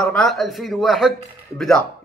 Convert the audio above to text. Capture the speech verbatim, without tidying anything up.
أربعة ألفين وواحد بدا.